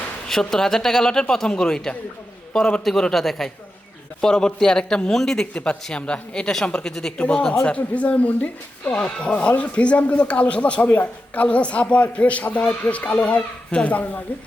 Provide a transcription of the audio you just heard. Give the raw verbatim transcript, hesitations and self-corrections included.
সত্তর হাজার টাকা লটের প্রথম গরু এটা। পরবর্তী গরুটা দেখাই। পরবর্তী আরেকটা মুন্ডি দেখতে পাচ্ছি আমরা, এটা সম্পর্কে যদি একটু বলতেন স্যার। হলস্টেন ফ্রিজিয়ানের মুন্ডি। হলস্টেন ফ্রিজিয়ান কিন্তু কালো সাদা সবই হয়, কালো সাদা সাপ হয়, ফ্রেশ সাদা হয়, ফ্রেশ কালো হয়, যা জানেন আগে।